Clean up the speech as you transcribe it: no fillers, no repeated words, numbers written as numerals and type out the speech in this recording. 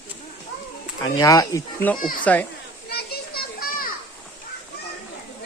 आणि हा इथनं उपसा आहे.